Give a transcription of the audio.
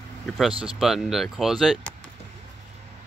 You press this button to close it.